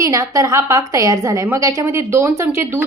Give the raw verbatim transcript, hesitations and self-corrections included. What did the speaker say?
ना, तर हा पाक तयार झालाय. मग याच्यामध्ये दोन चमचे दूध.